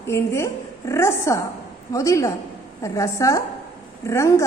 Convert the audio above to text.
ಏನಿದೆ? ರಸ, ಹೌದಿಲ್ಲ? ರಸ, ರಂಗ.